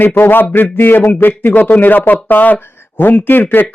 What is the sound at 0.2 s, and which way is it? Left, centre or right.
Speech, left.